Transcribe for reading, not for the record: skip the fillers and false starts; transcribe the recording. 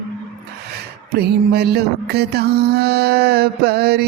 ಪ್ರೇಮಲೋಕದ.